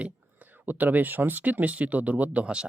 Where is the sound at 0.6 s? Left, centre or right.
Right.